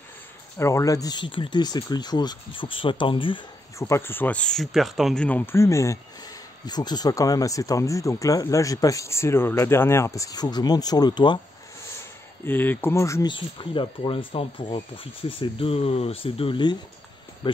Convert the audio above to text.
Alors la difficulté, c'est qu'il faut que ce soit tendu. Il ne faut pas que ce soit super tendu non plus, mais il faut que ce soit quand même assez tendu. Donc là, j'ai pas fixé la dernière parce qu'il faut que je monte sur le toit. Et comment je m'y suis pris là pour l'instant pour fixer ces deux lés?